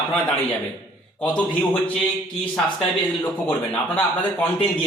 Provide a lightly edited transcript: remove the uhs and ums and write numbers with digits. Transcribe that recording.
আপনারা দাঁড়িয়ে যাবেন। কত ভিউ হচ্ছে, কি সাবস্ক্রাইব, এদের লক্ষ্য করবেন না। আপনারা আপনাদের কন্টেন্ট দিয়ে।